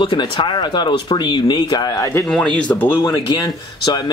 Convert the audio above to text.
Looking attire. I thought it was pretty unique. I didn't want to use the blue one again, so I